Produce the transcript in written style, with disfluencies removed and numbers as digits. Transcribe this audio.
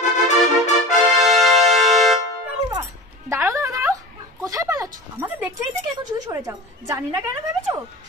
দাঁড়াও দাঁড়াও দাঁড়াও, কোথায় পালাচ্ছ? আমাকে দেখতেই দেখে এখন শুধু সরে যাও। জানি না কেন ভেবেছো?